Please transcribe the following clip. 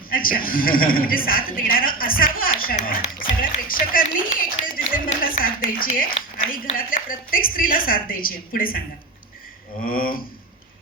अच्छा, म्हणजे साथ देणारा असावं अशाला. सगळ्या प्रेक्षकांनीही 19 डिसेंबरला साथ द्यायची आहे आणि घरातल्या प्रत्येक स्त्रीला साथ द्यायची आहे. पुढे सांगा.